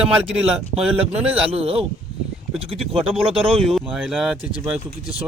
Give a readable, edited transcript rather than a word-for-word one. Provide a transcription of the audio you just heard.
मालकिनीला. मग लग्न नाही झालं हो. म्हणजे किती खोटं बोलत राहू ह्यो. मायला त्याची बायको किती.